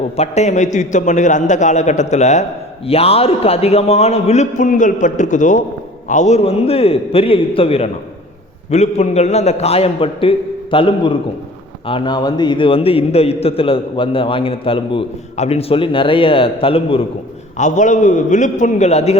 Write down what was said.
பட்டயம் வைத்து யுத்தம் பண்ணுகிற அந்த காலகட்டத்தில் யாருக்கு அதிகமான விழுப்புண்கள் பட்டிருக்குதோ அவர் வந்து பெரிய யுத்த வீரனா. விழுப்புண்கள்னால் அந்த காயம் பட்டு தழும்பு இருக்கும். ஆனால் வந்து இது வந்து இந்த யுத்தத்தில் வாங்கின தழும்பு அப்படின்னு சொல்லி நிறைய தழும்பு இருக்கும். அவ்வளவு விழுப்புண்கள் அதிக.